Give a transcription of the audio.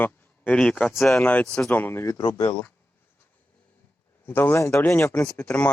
Рік, а це навіть сезону не відробило. Давлення, в принципі, тримає.